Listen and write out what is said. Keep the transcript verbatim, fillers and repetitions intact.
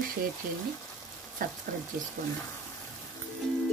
Share చేయండి, subscribe చేసుకోండి.